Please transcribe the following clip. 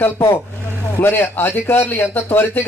సంకల్పం మరి అధికారులు ఎంత త్వరితగా.